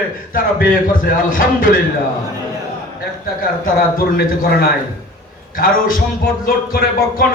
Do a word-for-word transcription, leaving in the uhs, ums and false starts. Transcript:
তারা ব্যয় করছে। আলহামদুলিল্লাহ, এক টাকার তারা দুর্নীতি করে নাই, কারো সম্পদ লুট করে ভক্ষণ।